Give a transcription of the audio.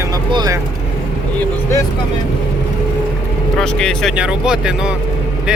На поле їду з дисками. Трошки сьогодні роботи, але.